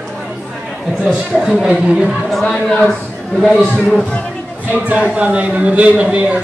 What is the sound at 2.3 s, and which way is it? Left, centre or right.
Speech, centre.